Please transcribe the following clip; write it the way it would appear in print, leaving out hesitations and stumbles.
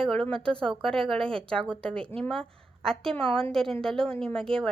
ಮತ್ತು ಸೌಕರ್ಯಗಳು ಹೆಚ್ಚಾಗುತ್ತವೆ. ನಿಮ್ಮ ಅತ್ತೆ ಮಾವಂದಿರಿಂದಲೂ ನಿಮಗೆ.